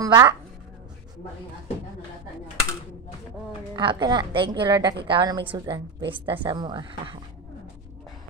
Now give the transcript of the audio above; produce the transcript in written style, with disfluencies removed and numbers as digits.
Ba? Okay na. Thank you, Lord. Nakikaw na may sudan. Pesta sa mo.